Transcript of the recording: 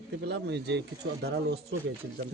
দেখতে পেলাম এই যে কিছু ধারালো অস্ত্র পেয়েছি।